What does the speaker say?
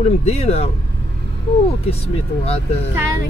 المدينة وكي سميتو عاد.